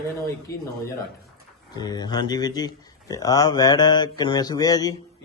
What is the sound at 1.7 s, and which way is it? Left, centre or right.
Speech, centre.